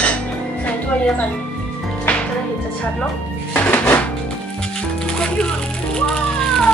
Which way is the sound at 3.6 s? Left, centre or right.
Left.